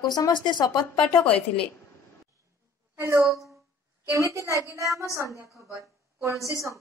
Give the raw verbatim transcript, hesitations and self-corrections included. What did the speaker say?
ସମସ୍ତେ ଶପଥ ପାଠ କରିଥିଲେ। ହ୍ୟାଲୋ, କେମିତି ଲାଗିଲା ଆମ ସନ୍ଧ୍ୟା ଖବର? କୌଣସି।